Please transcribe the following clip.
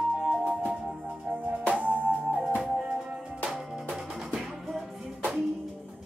(no speech)